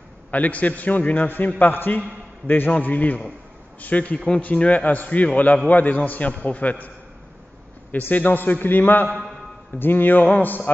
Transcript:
À l'exception d'une infime partie des gens du livre, ceux qui continuaient à suivre la voie des anciens prophètes. Et c'est dans ce climat d'ignorance.